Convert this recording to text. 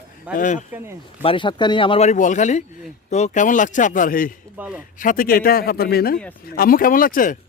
বাড়ি সাতকানি, আমার বাড়ি বোয়ালখালী। তো কেমন লাগছে আপনার এই সাথে কি এটা আপনার মেয়ে না? আম্মু কেমন লাগছে?